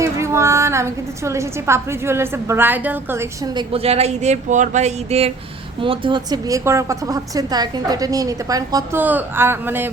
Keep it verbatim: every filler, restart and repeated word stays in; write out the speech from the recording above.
Everyone, আমি কিন্তু চলে এসেছি পাপড়ি জুয়েলার্সের ব্রাইডাল কালেকশন দেখবো। যারা ঈদের পর বা ঈদের মধ্যে হচ্ছে বিয়ে করার কথা ভাবছেন, তারা কিন্তু এটা নিয়ে নিতে পারেন। কত মানে।